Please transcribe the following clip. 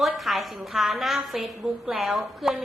สต์ขายสินค้าหน้า Facebook แล้วเพื่อน